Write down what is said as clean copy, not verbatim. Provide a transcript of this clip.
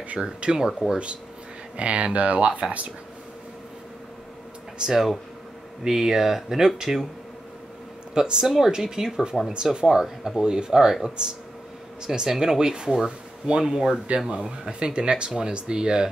Two more cores and a lot faster. So the Note2, but similar GPU performance so far, I believe. All right, I was gonna say I'm gonna wait for one more demo. I think the next one is the